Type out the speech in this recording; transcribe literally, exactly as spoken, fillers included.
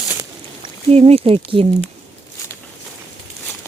พี่ไม่เคยกิน